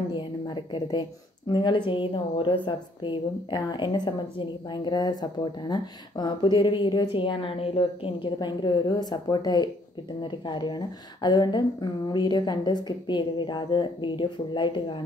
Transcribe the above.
ചെയ്യാനും മറക്കരുതേ. നിങ്ങൾ ചെയ്യുന്ന ഓരോ സബ്സ്ക്രൈബും എന്നെ സംബന്ധിച്ച് എനിക്ക് ഭയങ്കര സപ്പോർട്ടാണ്. പുതിയൊരു വീഡിയോ ചെയ്യാനാണെങ്കിലും ഒക്കെ എനിക്കത് ഭയങ്കര ഒരു സപ്പോർട്ടായി കിട്ടുന്നൊരു കാര്യമാണ്. അതുകൊണ്ട് വീഡിയോ കണ്ട് സ്കിപ്പ് ചെയ്ത് വിടാതെ വീഡിയോ ഫുള്ളായിട്ട് കാണുക.